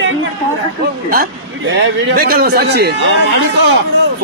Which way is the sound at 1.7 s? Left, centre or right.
Right.